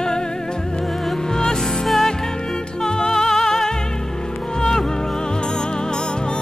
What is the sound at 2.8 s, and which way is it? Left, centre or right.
Music, left.